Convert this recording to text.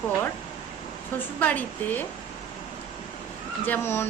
পর শ্বশুরবাড়িতে যেমন।